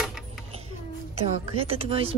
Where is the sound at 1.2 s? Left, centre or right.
Centre.